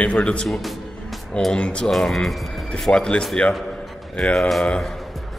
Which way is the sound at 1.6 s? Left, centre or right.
Centre.